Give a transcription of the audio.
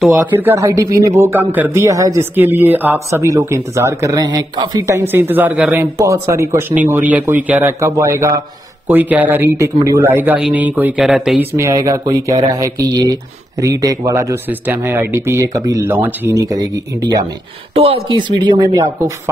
तो आखिरकार आईडीपी ने वो काम कर दिया है जिसके लिए आप सभी लोग इंतजार कर रहे हैं, काफी टाइम से इंतजार कर रहे हैं। बहुत सारी क्वेश्चनिंग हो रही है, कोई कह रहा है कब आएगा, कोई कह रहा है रीटेक मॉड्यूल आएगा ही नहीं, कोई कह रहा है 23 में आएगा, कोई कह रहा है कि ये रीटेक वाला जो सिस्टम है आईडीपी ये कभी लॉन्च ही नहीं करेगी इंडिया में। तो आज की इस वीडियो में मैं आपको